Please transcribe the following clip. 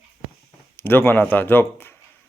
झोप म्हणा आता, झोप.